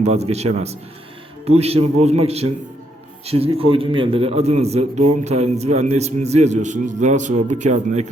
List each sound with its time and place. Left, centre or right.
0.0 s a man's voice: right